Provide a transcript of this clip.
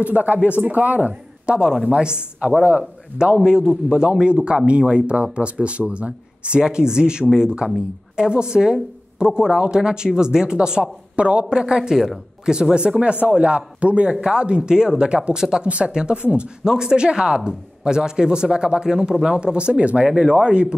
Da cabeça do cara. Tá, Baroni, mas agora dá um meio do caminho aí para as pessoas, né? Se é que existe um meio do caminho. É você procurar alternativas dentro da sua própria carteira. Porque se você começar a olhar para o mercado inteiro, daqui a pouco você está com 70 fundos. Não que esteja errado, mas eu acho que aí você vai acabar criando um problema para você mesmo. Aí é melhor ir para